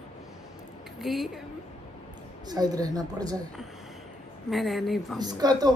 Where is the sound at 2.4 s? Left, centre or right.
Centre.